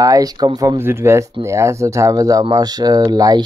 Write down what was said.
Leicht kommt vom Südwesten, erste teilweise auch mal leicht.